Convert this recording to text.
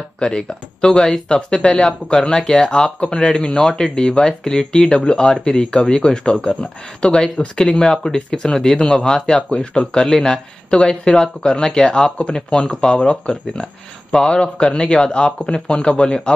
करेगा। तो गाइस सबसे पहले आपको करना क्या है, आपको अपने Redmi Note 8 device के लिए TWRP recovery को इंस्टॉल करना है। तो गाइस उसके लिंक मैं आपको डिस्क्रिप्शन में दे दूंगा, वहां से आपको इंस्टॉल कर लेना है। तो गाइस फिर आपको करना क्या है, आपको अपने फ़ोन को पावर ऑफ कर देना है। पावर ऑफ करने के बाद आपको अपने फ़ोन का वॉल्यूम अप